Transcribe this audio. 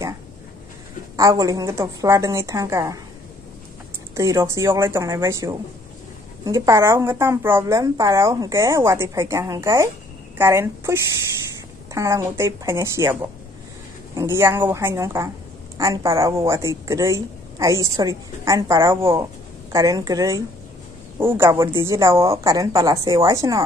Aguli hwnkhe to flood wngwi thangkha. Twi rok se yoklai tongnai bai se o. Hwnkhe para o hwnkhe tamo problem, para o hwnkhe watwi phaikha hwnkhe current phush thanglango tei phaina siya bo. Hwnkhe yango bo haino wngkha. Ani para o bo watwi kwrwi, ai sorry, ani para o bo current kwrwi. O Gabor Dijila o current pala se waisano.